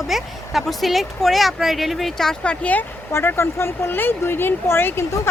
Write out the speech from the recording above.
হবে। তারপর সিলেক্ট করে আপনার ডেলিভারি চার্জ পাঠিয়ে অর্ডার কনফার্ম করলেই 2 দিন পরে কিন্তু।